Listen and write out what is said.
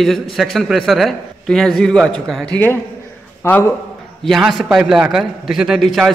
जो section pressure है तो यहाँ 0 आ चुका है, ठीक है। अब यहाँ से पाइप लगाकर देख सकते हैं डिस्चार्ज।